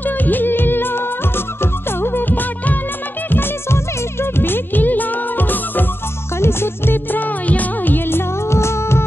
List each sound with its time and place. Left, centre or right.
0.0 s music: left
3.3 s music: left
6.3 s music: left